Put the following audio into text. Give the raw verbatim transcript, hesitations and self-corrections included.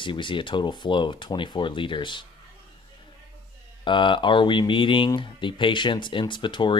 We see a total flow of twenty-four liters. Uh, are we meeting the patient's inspiratory